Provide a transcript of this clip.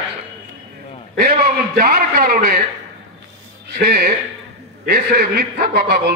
এবং যার কারণে সে এসে মিথ্যা কথা বল।